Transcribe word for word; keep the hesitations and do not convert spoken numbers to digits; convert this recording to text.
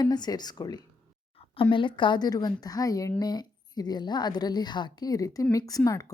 ಸೇರಿಸ್ಕೊಳ್ಳಿ. ಆಮೇಲೆ ಕಾದಿರುವಂತಹ ಎಣ್ಣೆ ಇದೆಯಲ್ಲ, ಅದರಲ್ಲಿ ಹಾಕಿ ಈ ರೀತಿ ಮಿಕ್ಸ್ ಮಾಡ್ಕೊಳ್ಳಿ.